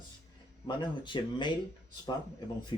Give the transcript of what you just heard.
মানে হচ্ছে mail sperm এবং।